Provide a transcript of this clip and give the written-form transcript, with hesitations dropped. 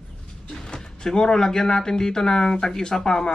Siguro lagyan natin dito ng tag-isa pa mga